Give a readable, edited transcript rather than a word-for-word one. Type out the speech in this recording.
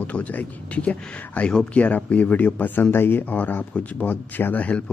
हो जाएगी, ठीक है। I hope कि यार आपको ये वीडियो पसंद आई है और आपको बहुत ज़्यादा हेल्प।